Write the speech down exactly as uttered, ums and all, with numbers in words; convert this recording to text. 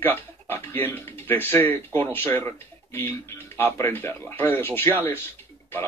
A quien desee conocer y aprender. Las redes sociales para